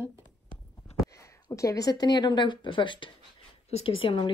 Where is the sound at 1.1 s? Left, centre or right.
Left.